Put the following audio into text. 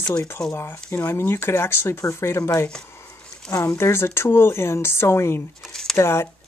Easily pull off. You know, I mean, you could actually perforate them by, there's a tool in sewing that